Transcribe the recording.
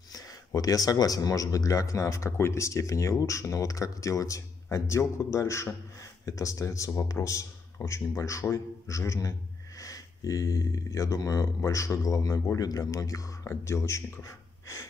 Вот я согласен, может быть, для окна в какой-то степени лучше, но вот как делать отделку дальше, это остается вопрос очень большой, жирный и, я думаю, большой головной болью для многих отделочников.